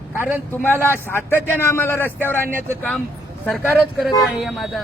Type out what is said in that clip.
कारण तुम्हाला सातत्यानं आम्हाला रस्त्यावर आणण्याचं काम सरकारच करत आहे. हे माझा.